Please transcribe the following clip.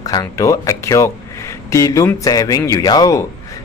ၶင်တူဝ်ဢၶျူၵ်ႈ တီႈလုမ်းၸႄႈဝဵင်းယူႇယဝ်ႉ။